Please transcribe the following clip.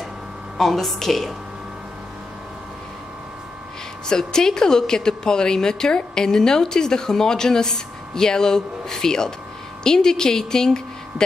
On the scale. So take a look at the polarimeter and notice the homogeneous yellow field, indicating